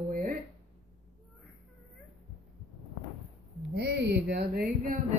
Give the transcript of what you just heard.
Wear it. There you go, there you go.